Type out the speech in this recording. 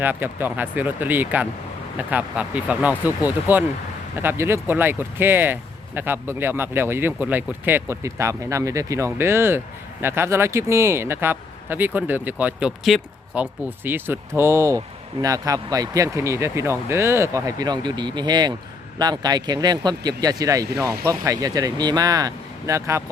ครับจับจองหาซื้อลอตเตอรี่กันนะครับฝากพี่ฝากน้องสู้กูทุกคนนะครับอย่าลืมกดไลค์กดแชร์นะครับเบิ่งแล้วมักแล้วก็อย่าลืมกดไลค์กดแชร์กดติดตามให้นำเด้อพี่น้องเด้อนะครับสำหรับคลิปนี้นะครับทวีคนเดิมจะขอจบคลิปของปู่ศรีสุดโธนะครับไว้เพียงแค่นี้เด้อพี่น้องเด้อขอให้พี่น้องอยู่ดีมีแห้งร่างกายแข็งแรงความเจ็บอย่าสิได้พี่น้องความไข่อย่าจะได้มีมานะครับ